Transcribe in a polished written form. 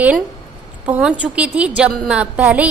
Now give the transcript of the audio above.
Train पहुंच चुकी थी। जब पहले।